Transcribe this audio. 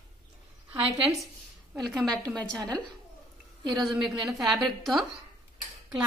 Hi friends, welcome back to my channel. ఈరోజు మీకు నేను ఫ్యాబ్రిక్తో